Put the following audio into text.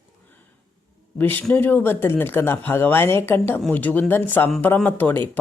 വിഷ്ണുരൂപത്തിൽ നിൽക്കുന്ന ഭഗവാനെ കണ്ട് മുചുകുന്ദൻ സംഭ്രമത്തോടെ